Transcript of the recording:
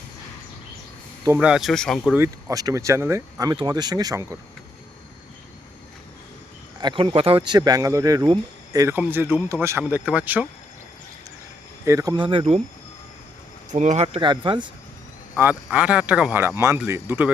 তোমরা আছো শঙ্কর উইথ অষ্টমীর চ্যানেলে, আমি তোমাদের সঙ্গে শঙ্কর। এখন কথা হচ্ছে ব্যাঙ্গালোরের রুম। এরকম যে রুম তোমরা সামনে দেখতে পাচ্ছ, এরকম ধরনের রুম 15,000 টাকা অ্যাডভান্স আর 8,000 টাকা ভাড়া মান্থলি, দুটো।